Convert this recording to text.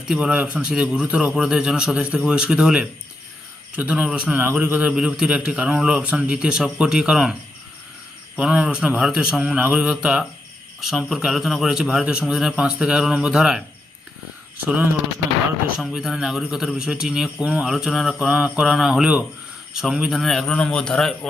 বলা হয় অপশান সিতে গুরুতর অপরাধের জন্য স্বদেশ থেকে বহিষ্কৃত হলে। 14 নম্বর প্রশ্ন, নাগরিকতার বিলুপ্তির একটি কারণ হলো অপশান ডিতে সবকটি কারণ। 15 নম্বর প্রশ্ন, ভারতীয় নাগরিকতা সম্পর্কে আলোচনা করেছে ভারতীয় সংবিধানের 5 থেকে 11 নম্বর ধারায়। 16 নম্বর প্রশ্ন, ভারতীয় সংবিধানের নাগরিকতার বিষয়টি নিয়ে কোনো আলোচনা করা না হলেও সংবিধানের 11 নম্বর ধারায়।